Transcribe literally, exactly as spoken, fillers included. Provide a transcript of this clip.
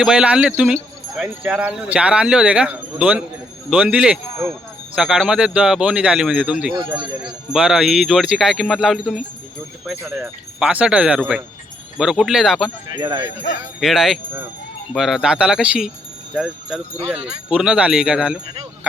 बैल आणले तुम्ही? काही चार आणले होते. चार आणले होते का? दोन दोन दिले. हो. सकाळमध्ये द- बोनी झाली म्हणजे तुमची? हो, झाली झाली ना. बरं, ही जोडची काय किंमत लावली तुम्ही? ही जोडचे पैसा हजार. पासष्ट हजार रुपये. बरं, कुठले आहेत आपण? येड आहे. हेड आहे. हा. बरं, दाताला कशी? चालू चालू पुरी झाली. पूर्ण झाली का? झाले.